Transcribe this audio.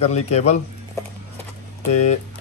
کرن لئی کیبل تے۔